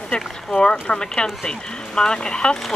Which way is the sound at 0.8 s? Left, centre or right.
Centre.